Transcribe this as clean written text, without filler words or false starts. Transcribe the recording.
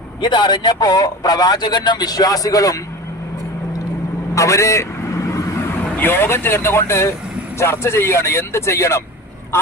ഇതറിഞ്ഞപ്പോ പ്രവാചകനും വിശ്വാസികളും അവര് യോഗം ചേർന്നുകൊണ്ട് ചർച്ച ചെയ്യുകയാണ്, എന്ത് ചെയ്യണം.